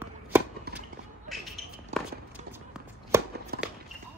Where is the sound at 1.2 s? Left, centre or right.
Centre.